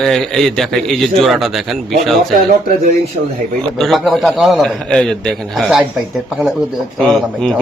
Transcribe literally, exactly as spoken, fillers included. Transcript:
এই দেখাই, এই যে জোড়াটা দেখেন, বিশাল সাইজ। নটটা ধরে ইনশাআল্লাহ দেখাই ভাই। পাকড়া ভাই, টানা না ভাই। এই যে দেখেন, হ্যাঁ। আচ্ছা, আইট ভাই, পাকড়া টানা না ভাই।